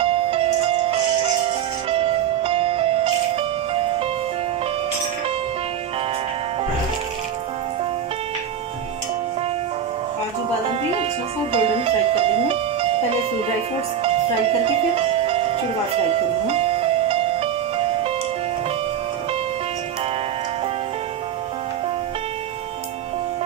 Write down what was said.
काजू बादाम भी अच्छा सा गोल्डन फ्राई कर लेंगे। पहले dry fruits fry करके फिर चुड़वा फ्राई करेंगे।